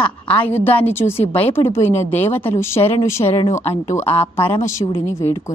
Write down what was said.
ఆ యుద్ధాన్ని చూసి భయపడిపోయిన దేవతలు శరణు శరణు అంటూ ఆ పరమశివుడిని వేడుకొన్నారు.